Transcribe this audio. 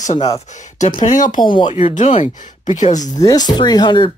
enough, depending upon what you're doing, because this 300